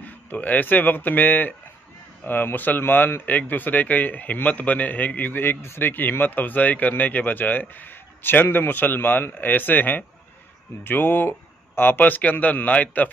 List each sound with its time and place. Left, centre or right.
0.0 s speech: left
5.9 s speech: left